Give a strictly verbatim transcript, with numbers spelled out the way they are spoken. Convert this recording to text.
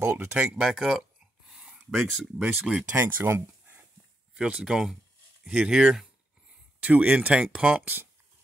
Bolt the tank back up. Basically, the tank's gonna, filter's gonna hit here. Two in-tank pumps.